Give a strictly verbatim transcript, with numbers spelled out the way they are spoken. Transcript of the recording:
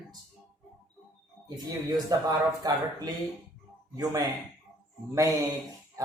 If you use the verb correctly, you may make.